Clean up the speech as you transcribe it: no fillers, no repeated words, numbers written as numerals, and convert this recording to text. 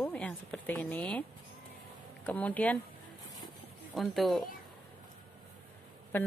yang seperti ini. Kemudian untuk